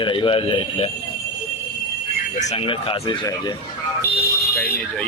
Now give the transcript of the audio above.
રવિવાર છે એટલે સંગત ખાસી છે આજે. કઈ નહીં, જોઈએ.